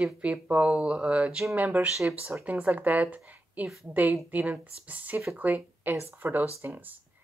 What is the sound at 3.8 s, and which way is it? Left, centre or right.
Speech, right.